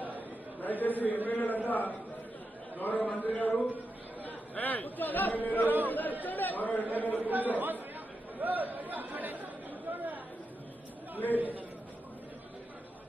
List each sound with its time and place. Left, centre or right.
0.6 s a man's voice: left
7.2 s a man's voice: right
8.4 s chatter: right
11.3 s a man's voice: right